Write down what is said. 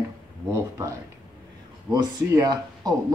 Wolfpack. We'll see ya. Oh,